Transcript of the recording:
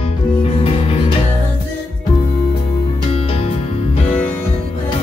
Even if it doesn't end well.